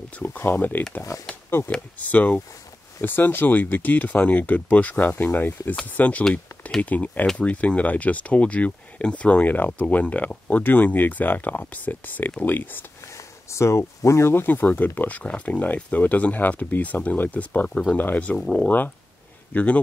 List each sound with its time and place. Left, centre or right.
0.5 s speech: left
2.0 s speech: left
3.0 s speech: left
13.0 s a sound: left
14.3 s speech: left
19.5 s speech: left